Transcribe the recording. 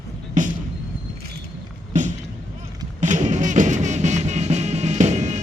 (no speech)